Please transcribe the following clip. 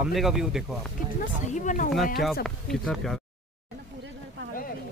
सामने का व्यू देखो आप, कितना सही बना हुआ है यार सब कुछ। कितना प्यारा।